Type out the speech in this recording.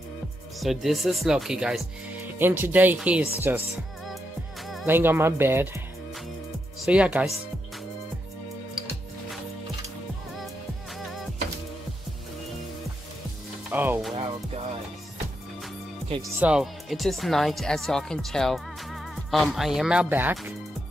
So this is Loki, guys. And today he is just laying on my bed. So yeah, guys. Oh wow, guys. Okay, so it is night, as y'all can tell. I am out back.